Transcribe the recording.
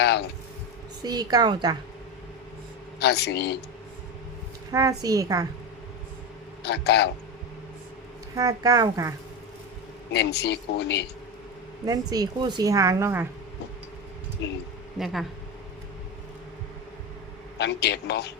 9 49จ้ะ 54 54ค่ะ 59 59ค่ะ เน้นสี่คู่นี่ เน้นสี่คู่สี่หางเนาะค่ะ อืม เนี่ยค่ะ สังเกตบ่